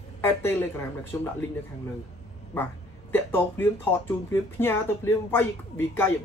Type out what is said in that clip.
Add Telegram ដែលខ្ញុំដាក់ link នៅខាងលើបាទតាក់ទងភ្លាមថតជូនភ្លាមផ្ញើទៅភ្លាមវាយវិក័យ។